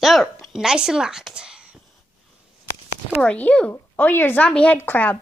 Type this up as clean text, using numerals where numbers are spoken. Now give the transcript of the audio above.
There, nice and locked. Who are you? Oh, you're a zombie headcrab.